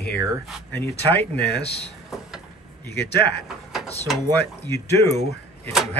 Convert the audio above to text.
Here, and you tighten this, you get that. So what you do, if you